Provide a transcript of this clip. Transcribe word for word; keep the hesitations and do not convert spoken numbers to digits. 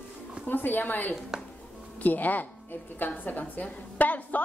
¿Cómo se llama él? ¿Quién? El que canta esa canción. Persona.